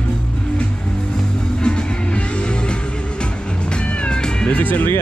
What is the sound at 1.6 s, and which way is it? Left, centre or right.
Music, left.